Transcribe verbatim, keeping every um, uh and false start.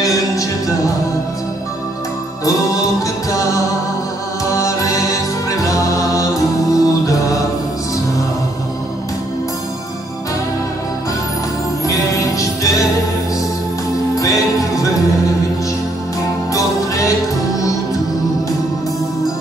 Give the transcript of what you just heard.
Neîncetat o cântare spre lauda sa. Mi-ai șters pentru veci tot trecutul.